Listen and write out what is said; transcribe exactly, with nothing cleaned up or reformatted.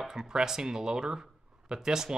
Compressing the loader, but this one.